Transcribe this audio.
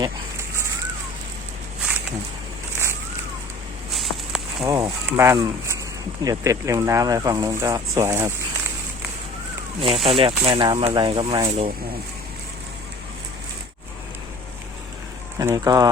โอ้บ้าน อยู่ติดริมน้ำเลยฝั่งนู้นก็สวยครับ นี่เขาเรียกแม่น้ำอะไรก็ไม่รู้นะครับ อันนี้ก็